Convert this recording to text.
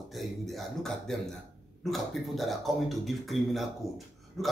Tell you who they are. Look at them now. Look at people that are coming to give criminal code. Look at.